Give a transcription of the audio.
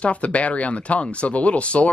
Off the battery on the tongue, so the little solar